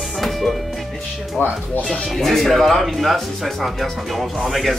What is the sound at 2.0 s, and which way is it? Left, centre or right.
Speech, centre.